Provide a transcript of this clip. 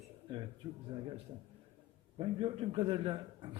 Evet, çok güzel gerçekten. Ben gördüğüm kadarıyla.